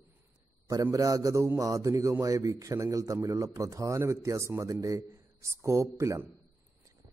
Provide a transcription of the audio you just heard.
പരമ്പരാഗതവും ആധുനികവുമായ വീക്ഷണങ്ങൾ തമ്മിലുള്ള പ്രധാന വ്യത്യാസം അതിന്റെ സ്കോപ്പിലാണ്.